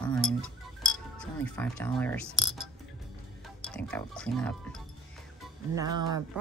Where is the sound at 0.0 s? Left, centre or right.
Centre.